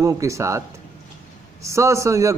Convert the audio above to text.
के साथ सहसंयोजक।